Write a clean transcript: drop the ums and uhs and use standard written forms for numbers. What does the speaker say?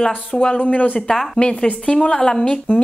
La sua luminosità mentre stimola la